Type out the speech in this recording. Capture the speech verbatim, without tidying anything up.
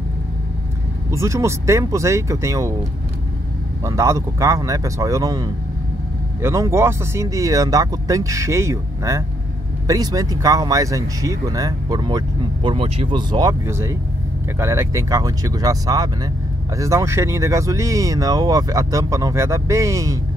Os últimos tempos aí que eu tenho andado com o carro, né, pessoal? Eu não, eu não gosto assim de andar com o tanque cheio, né? Principalmente em carro mais antigo, né? Por, por motivos óbvios aí, que a galera que tem carro antigo já sabe, né? Às vezes dá um cheirinho de gasolina, ou a, a tampa não veda bem.